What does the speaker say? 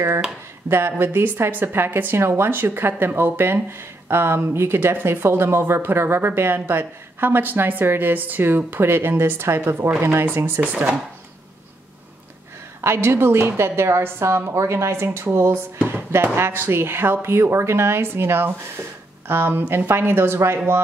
That with these types of packets, you know, once you cut them open, you could definitely fold them over, put a rubber band, but how much nicer it is to put it in this type of organizing system. I do believe that there are some organizing tools that actually help you organize, you know, and finding those right ones.